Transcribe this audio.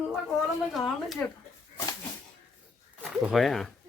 ഉള്ള കോലൊന്നും കാണില്ല കേട്ടോ. പോയാ?